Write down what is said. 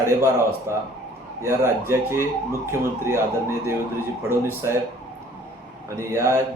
12:30 वाजता या राज्याचे मुख्यमंत्री आदरणीय देवेंद्रजी फडणवीस साहेब आणि या.